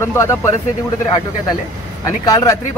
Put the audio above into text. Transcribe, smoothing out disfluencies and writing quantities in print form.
परंतु आता परिस्थिती कुठेतरी आटोक्यात आली आणि काल रात्री.